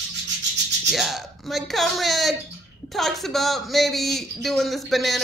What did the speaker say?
Yeah, my comrade talks about maybe doing this banana.